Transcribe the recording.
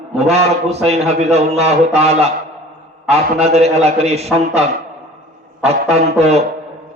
মুবারক হুসাইন হাফিজাহুল্লাহ তাআলা আপনাদের এলাকারই সন্তান, অত্যন্ত।